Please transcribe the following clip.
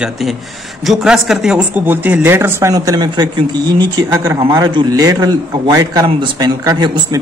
जाते हैं। जो क्रॉस करते हैं उसको बोलते हैं lateral spinothalamic tract, क्योंकि ये नीचे आकर हमारा जो lateral white column of the spinal cord है उसमें।